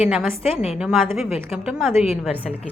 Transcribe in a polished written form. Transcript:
నమస్తే, నేను Madhavi. Welcome to Madhavi universal.